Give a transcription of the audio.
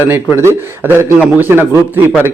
అనేటువంటిది. అదే రకంగా ముగిసిన గ్రూప్ 3 పరీక్ష.